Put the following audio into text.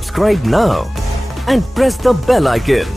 Subscribe now and press the bell icon.